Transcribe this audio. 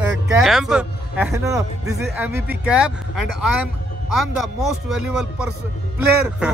Cap. Camp? So, no, this is MVP cap, and I'm the most valuable player.